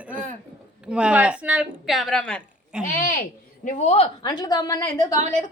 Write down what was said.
Personal cameraman. ఏయ్, నువ్వు అంట్లు తోమన్నా ఎందుకు తోమలేదు?